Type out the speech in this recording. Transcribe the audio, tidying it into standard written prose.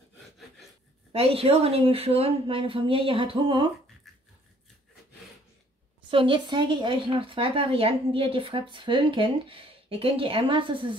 Weil ich höre nämlich schon, meine Familie hat Hunger. So, und jetzt zeige ich euch noch zwei Varianten, wie ihr die Fraps füllen könnt. Ihr könnt die einmal so